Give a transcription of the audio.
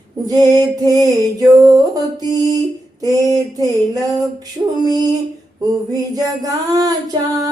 जेथे ज्योती तेथे लक्ष्मी उभी जगाच्या.